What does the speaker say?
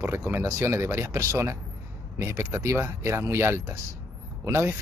Por recomendaciones de varias personas, mis expectativas eran muy altas. Una vez